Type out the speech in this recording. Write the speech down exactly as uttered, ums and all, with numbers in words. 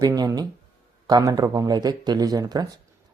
ఒపీనియన్ని comment రూపంలో అయితే తెలియజేయండి ఫ్రెండ్స్.